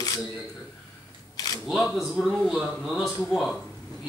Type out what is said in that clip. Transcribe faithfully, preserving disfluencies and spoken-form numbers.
Це яке. Влада звернула на нас увагу.